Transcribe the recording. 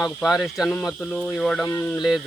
మాకు ఫారెస్ట్ అనుమతులు ఇవ్వడం లేదు.